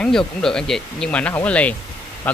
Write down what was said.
Vô cũng được anh chị, nhưng mà nó không có liền.